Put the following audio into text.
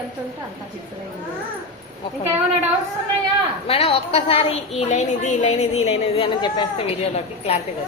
ఎంత ఉంటే అంత ఫిక్స్ లైన్. ఇంకా ఏమైనా డౌట్స్ ఉన్నాయా? మేడం, ఒక్కసారి ఈ లైన్ ఇది, ఈ లైన్ ఇది, ఈ లైన్ ఇది అని చెప్పేస్తే వీడియోలోకి క్లారిటీ.